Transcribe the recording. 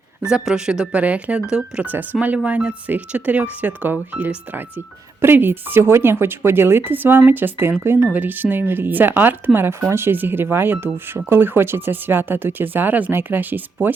Запрошую до перегляду процесу малювання цих чотирьох святкових ілюстрацій. Привіт! Сьогодні я хочу поділитися з вами частинкою новорічної мрії. Це арт-марафон, що зігріває душу. Коли хочеться свята тут і зараз, найкращий спосіб.